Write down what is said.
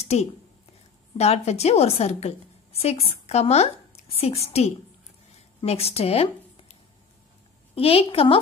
Dot வச்சு ஒரு circle 6, 60. Next 8,